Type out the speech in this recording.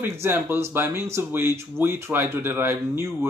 Examples by means of which we try to derive new